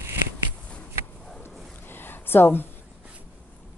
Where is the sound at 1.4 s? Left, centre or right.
Left.